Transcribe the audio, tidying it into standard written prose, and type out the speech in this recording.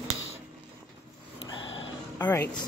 All right.